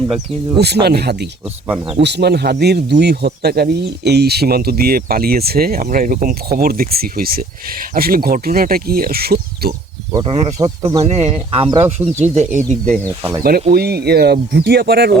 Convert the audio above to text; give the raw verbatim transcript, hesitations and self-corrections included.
কি উসমান হাদি। উসমান হাদি। উসমান হাদির দুই হত্যাকারী এই সীমান্ত দিয়ে পালিয়েছে, আমরা এরকম খবর দেখছি হয়েছে। আসলে ঘটনাটা কি সত্য? ঘটনাটা সত্য, মানে আমরাও শুনছি যে এই দিক দিয়ে পালাই। মানে ওই আহ, ভুটিয়াপাড়ার।